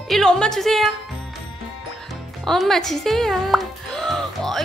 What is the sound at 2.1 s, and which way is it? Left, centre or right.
Music, centre.